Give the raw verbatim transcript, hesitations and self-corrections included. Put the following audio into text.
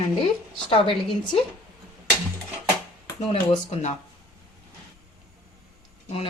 అండి, స్టవ్ వెలిగించి నూనె పోసుకుందాం. నూనె.